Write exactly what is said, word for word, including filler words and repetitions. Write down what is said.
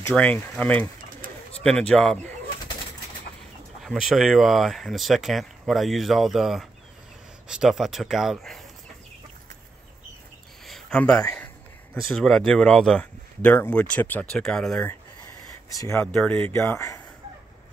Drain. I mean, it's been a job. I'm gonna show you uh, in a second what I used all the stuff I took out. I'm back. This is what I did with all the dirt and wood chips I took out of there. See how dirty it got.